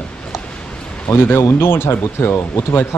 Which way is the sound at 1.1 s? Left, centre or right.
Left.